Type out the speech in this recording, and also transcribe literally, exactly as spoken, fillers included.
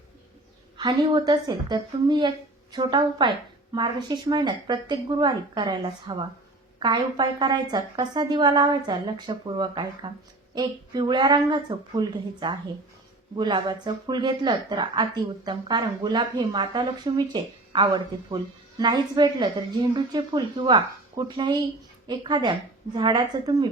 हानी होत असेल तर तुम्ही एक छोटा उपाय मार्गशीर्ष महिन्यात प्रत्येक गुरुवारी करायलाच हवा. काय उपाय करायचा, कसा दिवा लावायचा, लक्षपूर्वक ऐका. एक पिवळ्या रंगाचं फूल घ्यायचं आहे. गुलाबाचं फूल घेतलं तर अतिउत्तम, कारण गुलाब हे माता लक्ष्मीचे आवडते फूल. नाहीच भेटलं तर झेंडूचे फूल किंवा कुठल्याही एखाद्या झाडाचं तुम्ही.